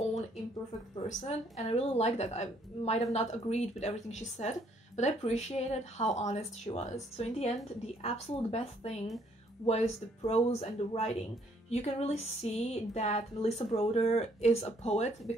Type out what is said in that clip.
Own imperfect person, and I really like that. I might have not agreed with everything she said, but I appreciated how honest she was. So in the end, the absolute best thing was the prose and the writing. You can really see that Melissa Broder is a poet.